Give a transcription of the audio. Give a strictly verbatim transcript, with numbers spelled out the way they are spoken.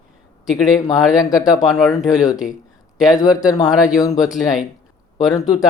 तिकडे महाराजांकरता पान वाढून ठेवले होते. त्याचवर तर महाराज येऊन बसले नाहीत. परंतु.